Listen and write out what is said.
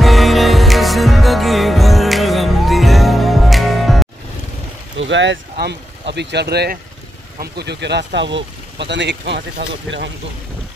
जिंदगी भर गम दिए। तो गाइस हम अभी चल रहे हैं, हमको जो कि रास्ता वो पता नहीं कहाँ से था, तो फिर हमको।